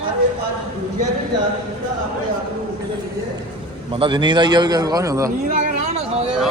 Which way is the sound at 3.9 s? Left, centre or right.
Centre.